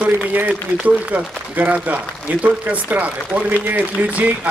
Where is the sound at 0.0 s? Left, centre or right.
Right.